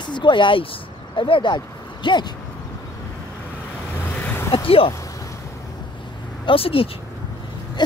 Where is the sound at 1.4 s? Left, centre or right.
Left.